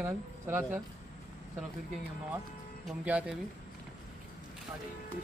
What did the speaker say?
चला चलो फिर कहेंगे हम लोग घूम के आते अभी। आ जाइए।